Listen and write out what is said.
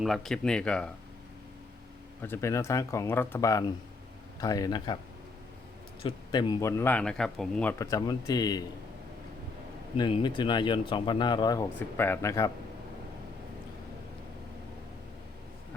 ำหรับคลิปนี้ก็จะเป็นแนวทางของรัฐบาล ไทยนะครับ ชุดเต็มบนล่างนะครับ ผมงวดประจำวันที่ 1 มิถุนายน 2568 นะครับ